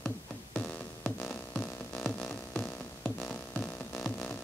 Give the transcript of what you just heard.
(no speech)